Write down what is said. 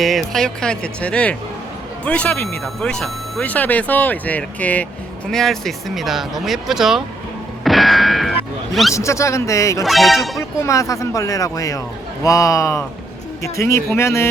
사육한 개체를 뿔샵입니다. 뿔샵. 뿔샵에서 이제 이렇게 구매할 수 있습니다. 너무 예쁘죠? 이건 진짜 작은데 이건 제주 뿔꼬마 사슴벌레라고 해요. 와, 이 등이 보면은.